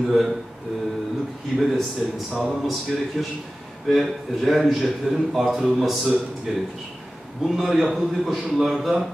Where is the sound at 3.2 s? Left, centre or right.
Centre.